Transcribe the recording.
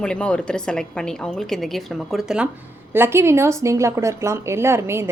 மூலிமா ஒருத்தர் செலக்ட் பண்ணி அவங்களுக்கு இந்த கிஃப்ட் நம்ம கொடுத்துடலாம். லக்கி வின்னர்ஸ் நீங்களாக கூட இருக்கலாம். எல்லாருமே இந்த